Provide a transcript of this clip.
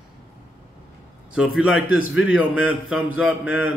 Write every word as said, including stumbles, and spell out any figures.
So if you like this video, man, thumbs up, man.